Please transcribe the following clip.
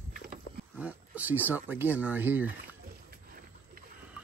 I see something again right here.